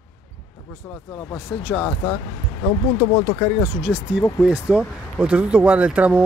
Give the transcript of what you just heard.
Da questo lato della passeggiata è un punto molto carino e suggestivo questo, oltretutto guarda il tramonto.